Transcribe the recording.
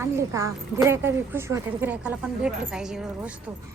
आणली का गिरायका बी खुश होते, गिरायकाला पण भेटली पाहिजे वेळेवर वस्तू.